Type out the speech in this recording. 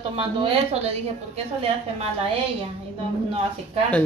Tomando eso, le dije, porque eso le hace mal a ella y no hace caso.